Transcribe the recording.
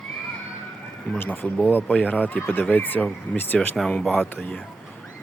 Можна футбола поіграти і подивитися. В місті Вишневому багато є.